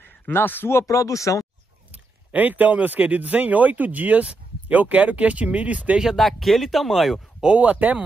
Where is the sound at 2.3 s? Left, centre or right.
Right.